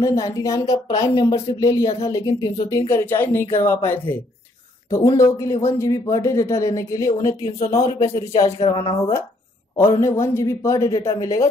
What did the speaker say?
99 का prime membership ले लिया था लेकिन 303 का रिचार्ज नहीं करवा पाए थे, तो उन लोगों के लिए 1 GB per day data लेने के लिए उन्हें 309 रुपये से रिचार्ज करवाना होगा और उन्हें 1 GB per day data मिलेगा।